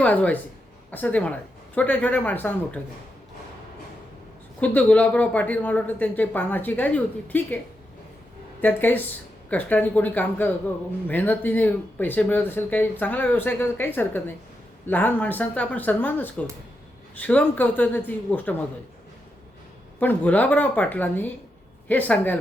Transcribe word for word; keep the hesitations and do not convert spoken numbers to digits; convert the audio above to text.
वाजवायचे असं ते म्हणाले. छोट्या छोट्या माणसांना मोठं केलं. खुद्द गुलाबराव पाटील, मला वाटतं त्यांच्या पानाची गादी होती. ठीक आहे, त्यात काहीच कष्टाने कोणी काम कर, मेहनतीने पैसे मिळत असेल, काही चांगला व्यवसाय करत, काहीच हरकत नाही. लहान माणसांचा आपण सन्मानच करतो, श्रम करतोय ना, ती गोष्ट महत्त्वाची. पण गुलाबराव पाटलांनी हे सांगायला.